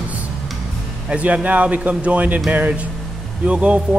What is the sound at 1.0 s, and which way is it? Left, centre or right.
Speech, right.